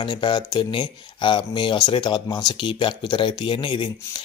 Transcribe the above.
පැවැත්වෙන්නේ මේ වසරේ තවත් මාස කීපයක් විතරයි තියෙන්නේ. ඉතින්.